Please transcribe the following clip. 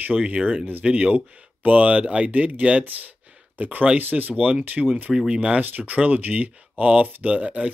Show you here in this video, but I did get the Crysis 1, 2, and 3 Remastered Trilogy off the